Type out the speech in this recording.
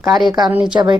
कार्यकारिणीच्या.